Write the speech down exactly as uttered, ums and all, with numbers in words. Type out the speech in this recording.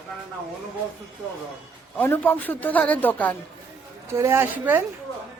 অনুপম সূত্রধরের দোকান, চলে আসবেন।